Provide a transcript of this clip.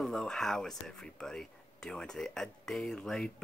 Hello, how is everybody doing today? A day late,